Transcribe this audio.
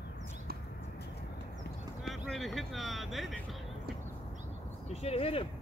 I'm ready to hit David. You should have hit him.